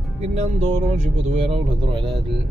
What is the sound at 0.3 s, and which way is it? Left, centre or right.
Speech, right.